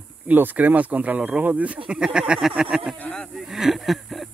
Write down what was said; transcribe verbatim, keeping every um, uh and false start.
Los cremas contra los rojos, dice. Ah, sí.